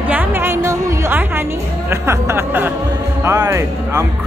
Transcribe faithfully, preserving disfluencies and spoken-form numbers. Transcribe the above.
Yeah, may I know who you are, honey? Hi, I'm